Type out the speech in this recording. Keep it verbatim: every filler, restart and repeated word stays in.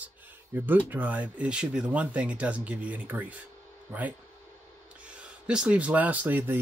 Your boot drive, it should be the one thing it doesn't give you any grief, right? This leaves lastly the